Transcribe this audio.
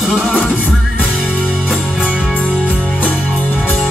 The tree.